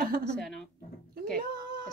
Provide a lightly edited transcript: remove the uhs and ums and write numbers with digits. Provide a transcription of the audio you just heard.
O sea, no. ¿Qué?